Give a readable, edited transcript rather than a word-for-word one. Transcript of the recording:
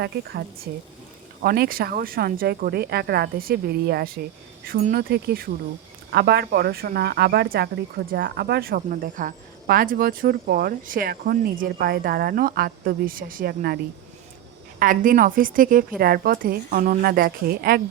তাকে খাচ্ছে। অনেক সাহস সঞ্চয় করে এক রাতে সে বেরিয়ে আসে। শূন্য থেকে শুরু, আবার পড়াশোনা, আবার চাকরি খোঁজা, আবার স্বপ্ন দেখা। 5 বছর পর সে এখন নিজের পায়ে দাঁড়ানো আত্মবিশ্বাসী এক নারী। একদিন অফিস থেকে ফেরার পথে অনন্যা দেখে এক।